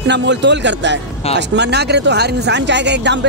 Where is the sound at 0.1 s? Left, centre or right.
Right.